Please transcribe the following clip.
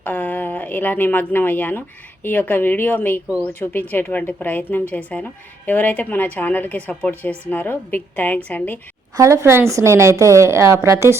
ఇలా నిమగ్నం అయ్యాను. ఈ యొక్క వీడియో మీకు చూపించేటువంటి ప్రయత్నం చేశాను. ఎవరైతే మన ఛానల్కి సపోర్ట్ చేస్తున్నారో బిగ్ thanks అండి. హలో ఫ్రెండ్స్, నేనైతే ప్రతి